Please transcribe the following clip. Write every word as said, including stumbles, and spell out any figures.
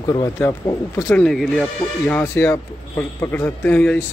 करवाते हैं आपको। ऊपर चढ़ने के लिए आपको यहाँ से आप पकड़ सकते हैं या इस।